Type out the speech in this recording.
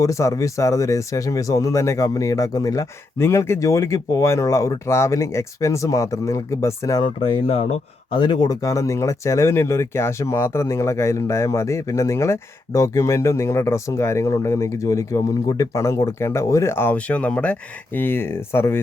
ഒരു service charge, registration ഫീസോ ഒന്നും തന്നെ കമ്പനി ഈടാക്കുന്നില്ല. നിങ്ങൾക്ക് ജോലിക്ക് പോകാനുള്ള ഒരു ട്രാവലിംഗ് എക്സ്പെൻസ് മാത്രം, നിങ്ങൾക്ക് ബസ്സിനാണോ ട്രെയിനിനാണോ അതിന് കൊടുക്കാനോ നിങ്ങളെ ചിലവിനുള്ളൊരു ക്യാഷ് മാത്രം നിങ്ങളെ കയ്യിലുണ്ടായാൽ മതി. പിന്നെ നിങ്ങളെ ഡോക്യുമെൻറ്റും നിങ്ങളുടെ ഡ്രസ്സും കാര്യങ്ങളും ഉണ്ടെങ്കിൽ നിങ്ങൾക്ക് ജോലിക്ക് പോകാം. മുൻകൂട്ടി പണം കൊടുക്കേണ്ട ഒരു ആവശ്യവും നമ്മുടെ ഈ സർവീസ്.